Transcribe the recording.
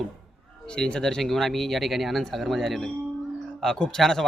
श्रींचं दर्शन घेऊन आम्ही या ठिकाणी आनंदसागरमध्ये आलेलो आहे. खूप छान असं.